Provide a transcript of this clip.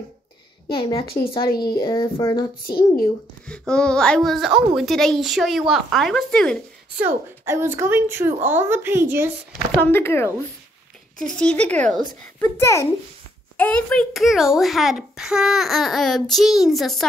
Yeah, I'm actually sorry for not seeing you. Oh, did I show you what I was doing? So, I was going through all the pages from the girls to see the girls, but then every girl had jeans.